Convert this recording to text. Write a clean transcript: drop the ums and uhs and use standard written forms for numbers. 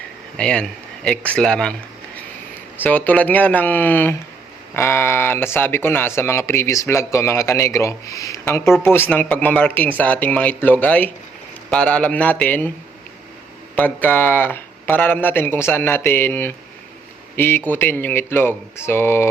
Ayan, X lamang. So tulad nga ng nasabi ko na sa mga previous vlog ko, mga kanegro, ang purpose ng pagmamarking sa ating mga itlog ay para alam natin kung saan natin iikutin yung itlog. So